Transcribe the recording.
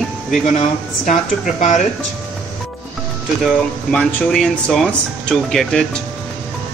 We're gonna start to prepare it to the Manchurian sauce to get it.